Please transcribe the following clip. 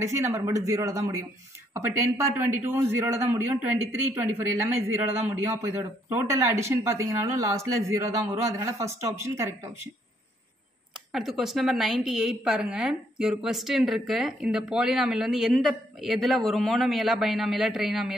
கடைசி நம்பர் மட்டும் ஜீரோவில் தான் முடியும். அப்போ 10 பவர் 22வும் ஜீரோவில் தான் முடியும். 23, 24 எல்லாமே ஜீரோவில் தான் முடியும். அப்போ இதோட டோட்டல் அடிஷன் பார்த்தீங்கன்னாலும் லாஸ்ட்டில் ஜீரோ தான் வரும். அதனால first option correct option. அடுத்து கொஸ்டின் நம்பர் 98 பாருங்கள். இங்க ஒரு கொஸ்டின் இருக்குது. இந்த பாலினாமியல் வந்து எந்த எதில் வரும்? மோனோமியலா, பைனாமியலா, ட்ரைனாமியலா?